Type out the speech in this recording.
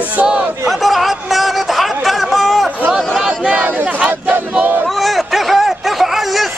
الصوت. خضر عدنان تحدى الموت، خضر عدنان تحدى الموت. واهتف اهتف على.